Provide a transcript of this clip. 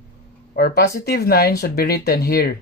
Or positive 9 should be written here.